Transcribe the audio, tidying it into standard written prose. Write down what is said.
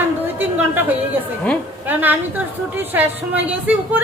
2-3 ঘন্টা হয়ে গেছে, কারণ আমি তো ছুটির শেষ সময় গেছি উপরে।